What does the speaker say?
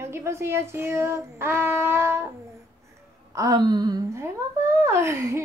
여기 보세요, 지우. 아. 잘 먹어.